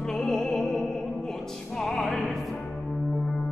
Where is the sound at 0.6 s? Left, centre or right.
Centre.